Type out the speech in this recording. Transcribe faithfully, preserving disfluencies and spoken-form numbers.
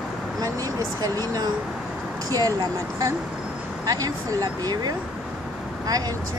My name is Helena Kia Lamadan. I am from Liberia. I am.